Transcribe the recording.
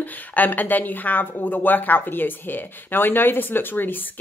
And then you have all the workout videos here. Now, I know this looks really